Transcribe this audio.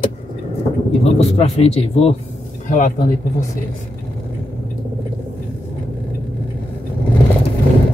E vamos pra frente aí, vou relatando aí pra vocês.